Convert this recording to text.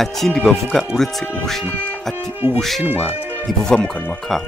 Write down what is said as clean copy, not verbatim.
Kindi bavuga uretse Ubushinwa. Ati: "Ubushinwa ntibuva mu kanwa kabo."